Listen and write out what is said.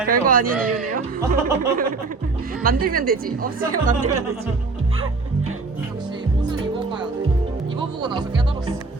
별거 아닌 이유네요. 만들면 되지. 없으면 만들면 되지. 역시 옷은 입어봐야 돼. 입어보고 나서 깨달았어.